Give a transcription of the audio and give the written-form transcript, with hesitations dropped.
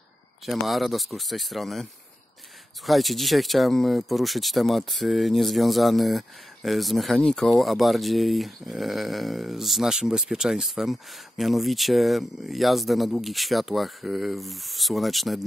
Siema, Radoskór z tej strony. Słuchajcie, dzisiaj chciałem poruszyć temat niezwiązany z mechaniką, a bardziej z naszym bezpieczeństwem. Mianowicie jazdę na długich światłach w słoneczne dni.